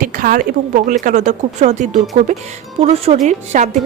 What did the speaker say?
ঘাড় এবং বগলের কালো দাগ খুব সহজেই দূর করবে। পুরো শরীর 7 দিনের।